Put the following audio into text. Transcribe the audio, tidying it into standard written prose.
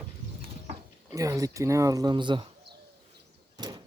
Geldik yine arılığımıza.